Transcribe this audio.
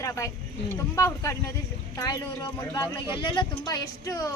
ಬಾಯ್ ತುಂಬ ಹುಡ್ಕಾಡಿನದು ತಾಯಲೂರು, ಮುಳಬಾಗಿಲು, ಎಲ್ಲೆಲ್ಲೋ ತುಂಬ ಎಷ್ಟು.